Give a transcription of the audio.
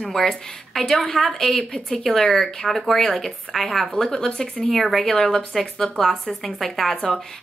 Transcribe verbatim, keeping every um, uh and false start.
And worse. I don't have a particular category, like it's, I have liquid lipsticks in here, regular lipsticks, lip glosses, things like that. So